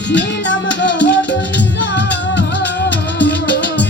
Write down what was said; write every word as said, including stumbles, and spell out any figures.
ছিলাম গো দুইজন।